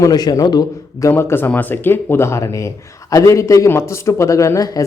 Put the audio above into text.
ಮನುಷ್ಯ ಅನ್ನೋದು ಗಮಕ ಸಮಾಸಕ್ಕೆ ಉದಾಹರಣೆ. ಅದೇ ರೀತಿಯಾಗಿ ಮತ್ತಷ್ಟು ಪದಗಳನ್ನು.